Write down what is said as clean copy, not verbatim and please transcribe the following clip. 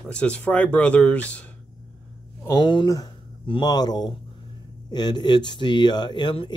It says Fry Brothers own model, and it's the M.